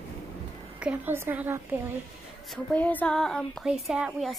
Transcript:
Grandpa's not up, Bailey. So where's our place at? We are